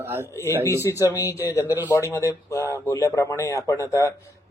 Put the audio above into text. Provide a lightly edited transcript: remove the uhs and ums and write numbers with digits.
एबीसीचं मी जे जनरल बॉडीमध्ये बोलल्याप्रमाणे आपण आता.